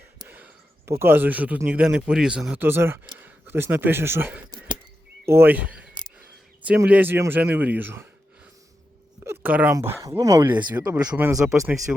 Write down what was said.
Показую, що тут ніде не порізано. То зараз хтось напише, що ой, цим лезвієм вже не вріжу. От карамба, вломав лезвие. Добре, що в мене запасних сіл.